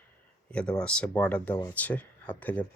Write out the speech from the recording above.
ইয়ে দেওয়া আছে, বর্ডার দেওয়া আছে হাতে যে।